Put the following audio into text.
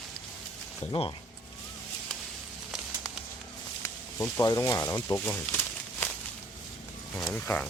ใส่นอ ผมปล่อยลงมาแล้วมันตกลง หามันขาง